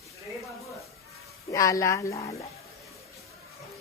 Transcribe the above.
आला आला आला.